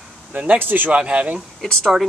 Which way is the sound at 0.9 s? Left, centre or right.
Right.